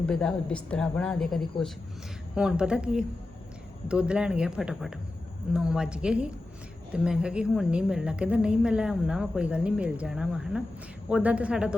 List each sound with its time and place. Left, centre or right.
0.0 s a woman's voice: centre